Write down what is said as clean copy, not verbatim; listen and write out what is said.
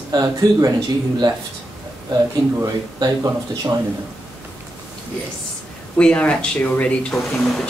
Cougar Energy, who left Kingaroy, they've gone off to China now. Yes, we are actually already talking with the